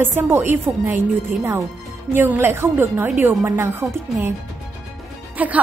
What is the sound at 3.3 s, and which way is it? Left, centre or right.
Speech, right.